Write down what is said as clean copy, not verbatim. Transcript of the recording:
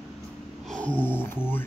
Oh boy.